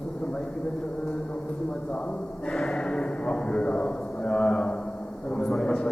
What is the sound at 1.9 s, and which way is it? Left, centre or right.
A man's voice, centre.